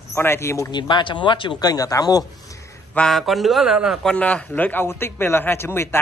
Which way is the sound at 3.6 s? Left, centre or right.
Centre.